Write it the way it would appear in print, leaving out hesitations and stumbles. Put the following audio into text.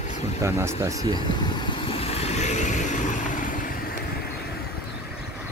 Sfânta Anastasie.